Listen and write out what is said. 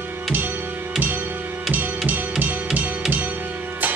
(no speech)